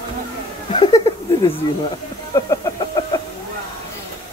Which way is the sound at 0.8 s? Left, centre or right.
Centre.